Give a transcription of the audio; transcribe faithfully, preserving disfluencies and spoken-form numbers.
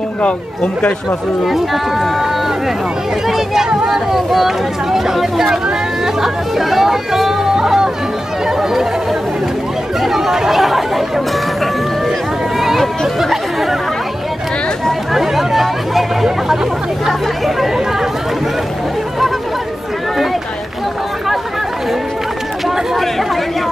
がお迎えします。ゆっくりでくまモンゴールしてございます。どうぞ。